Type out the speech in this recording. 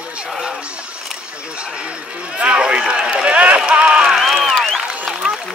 Sì, poi.